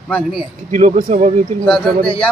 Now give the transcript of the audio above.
मागणी आहे. किती लोक सहभागी होतील मोर्चामध्ये? साधारणतः या.